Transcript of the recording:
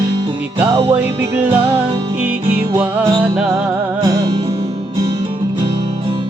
Kung ikaw ay biglang iiwanan.